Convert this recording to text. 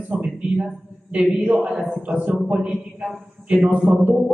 Sometidas debido a la situación política que nos condujo.